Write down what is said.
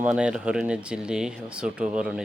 মানের হরিণের ঝিল্লি ছোট বড়।